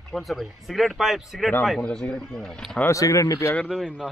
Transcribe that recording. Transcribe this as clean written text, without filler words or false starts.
कौन सा भाई? Cigarette pipe, cigarette pipe. कौन सा सिगरेट? हाँ, सिगरेट नहीं पिया करते भाई।